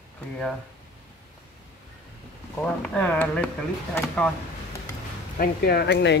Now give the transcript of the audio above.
Thì cố gắng lên clip cho anh coi. Anh này.